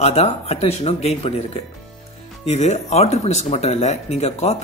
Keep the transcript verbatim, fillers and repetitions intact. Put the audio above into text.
அதான் அட்டென்ஷனும் கெயின் பண்ணியிருக்கு. இது ஆண்டர்பிரினர்ஸ்க்கு மட்டும் இல்லை, நீங்கள் கார்ப்பரேட்.